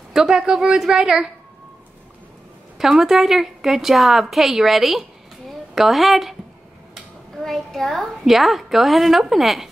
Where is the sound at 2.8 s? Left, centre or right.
Centre.